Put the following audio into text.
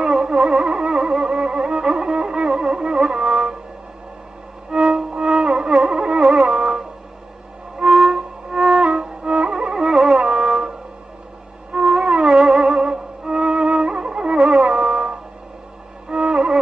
(no speech)